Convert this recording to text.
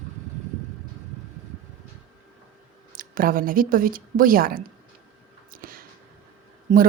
Правильна відповідь – боярин.